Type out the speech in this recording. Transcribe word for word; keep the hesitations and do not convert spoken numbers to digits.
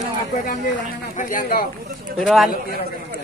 Piroan?